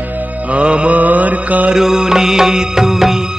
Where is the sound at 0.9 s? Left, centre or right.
Right.